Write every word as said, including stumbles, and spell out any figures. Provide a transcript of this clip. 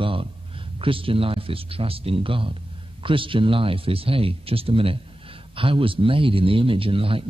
God. Christian life is trusting God. Christian life is, hey, just a minute, I was made in the image and likeness.